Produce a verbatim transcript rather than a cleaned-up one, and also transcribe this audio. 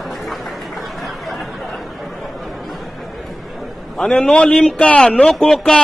અને નો લીમકા, નો કોકા.